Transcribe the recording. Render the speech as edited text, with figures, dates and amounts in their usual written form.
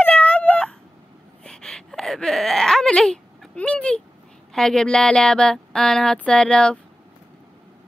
لعبة. اعمل إيه؟ مين دي؟ هجيب لها لعبة، أنا هتصرف.